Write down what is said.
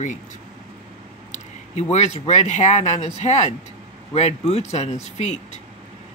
He wears a red hat on his head, red boots on his feet.